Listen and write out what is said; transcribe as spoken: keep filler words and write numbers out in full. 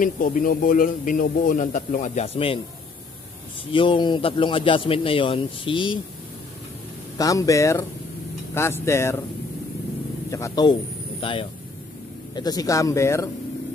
Po, binubuo, binubuo ng tatlong adjustment. Yung tatlong adjustment na yon, si camber, caster, tsaka toe. Ito tayo. Ito si camber.